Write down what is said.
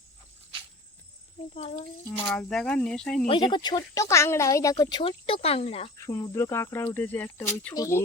মাছ দেখার নেশায় নিচে। ওই দেখো ছোট্ট কাঁকড়া, ওই দেখো ছোট্ট কাঁকড়া। সমুদ্র কাঁকড়া উঠেছে একটা, ওই ছোট।